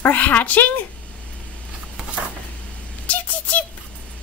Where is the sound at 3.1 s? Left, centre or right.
Left.